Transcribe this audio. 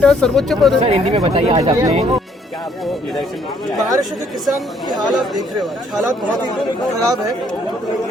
सर्वोच्च पद है। सर, हिंदी में बताइए, आज आपने क्या आपको निदर्शन? महाराष्ट्र के किसान की हालात देख रहे हो, आज हालात बहुत ही खराब है।